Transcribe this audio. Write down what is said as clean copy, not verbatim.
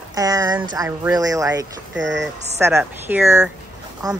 And I really like the setup here on